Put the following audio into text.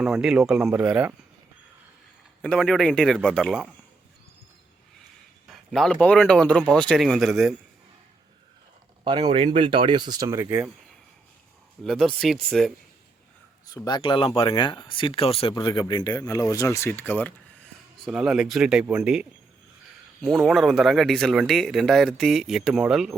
வண்டி, local number வேறு. இந்த வண்டியோட இன்டீரியர் பார்த்துடலாம். நாலு பவர் விண்டோ வந்துடும், பவர் ஸ்டேரிங் வந்துடுது. பாருங்கள், ஒரு inbuilt audio system இருக்குது. Leather seats. So பேக்லலாம் பாருங்கள், சீட் கவர்ஸ் எப்படி இருக்குது அப்படின்ட்டு. நல்ல original seat cover. So நல்லா லக்ஸுரி டைப் வண்டி. மூணு ஓனர் வந்துடுறாங்க. டீசல் வண்டி, 2008 மாடல்.